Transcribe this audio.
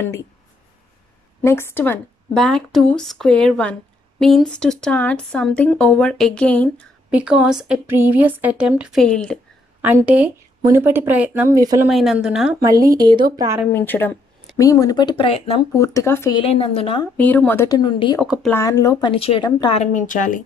Next one, back to square one means to start something over again because a previous attempt failed. అంటే మునుపటి ప్రయత్నం విఫలమైనందున మళ్ళీ ఏదో ప్రారంభించడం. మీ మునుపటి ప్రయత్నం పూర్తిగా ఫెయిల్ అయినందున మీరు మొదటి నుండి ఒక ప్లాన్లో పనిచేయడం ప్రారంభించాలి.